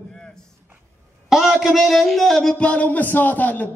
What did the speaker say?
አቅም የሌለ የሚባለው መሰዋት አለብን።